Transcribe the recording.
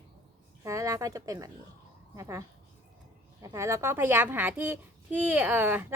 ค่ะรากก็จะเป็นแบบนี้นะคะ แล้วก็พยายามหาที่